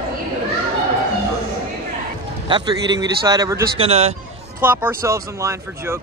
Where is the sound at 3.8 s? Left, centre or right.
Right.